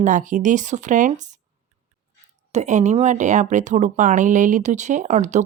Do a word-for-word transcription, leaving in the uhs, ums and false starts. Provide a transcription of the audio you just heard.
નાખી દઈશું ફ્રેન્ડ્સ. તો એની માટે આપણે થોડું પાણી લઈ લીધું છે, અડધો.